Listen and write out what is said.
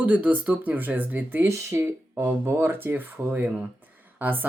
Будуть доступні вже з 2000 обертів в хвилину. А